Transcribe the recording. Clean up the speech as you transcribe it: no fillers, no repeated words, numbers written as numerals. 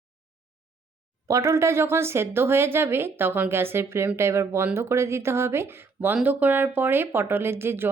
পটলটা যখন সেদ্ধ হয়ে যাবে তখন গ্যাসের ফ্লেমটা এবার বন্ধ করে দিতে হবে। বন্ধ করার পরে পটলের যে